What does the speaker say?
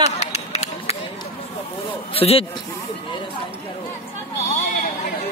Sujit.